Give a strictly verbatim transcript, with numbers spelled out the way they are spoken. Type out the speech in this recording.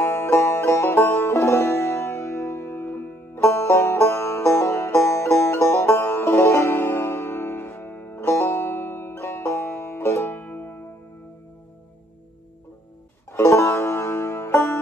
(no speech)